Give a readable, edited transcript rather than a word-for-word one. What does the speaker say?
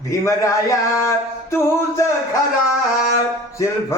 भीमराया तूच खरा. सेल्फ.